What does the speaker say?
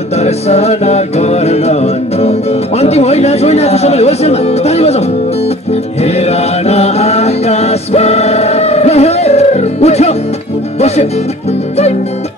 दर्शन गर्न। अन्तिम होइन नाचो, होइन नाचो, सबैले होलसेलमा ताली बजाऊ। हेर न आकाशमा। उठ्यो, बस्यो।